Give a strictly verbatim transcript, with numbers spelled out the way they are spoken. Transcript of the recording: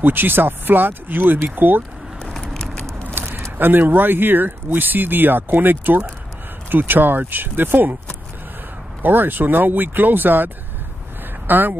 which is a flat U S B cord. And then right here we see the uh, connector to charge the phone. All right, so now we close that and